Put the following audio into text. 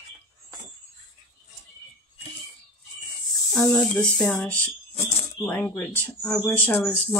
I love the Spanish language. I wish I was more.